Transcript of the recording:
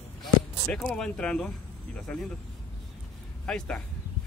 Ve cómo va entrando y va saliendo. Ahí está.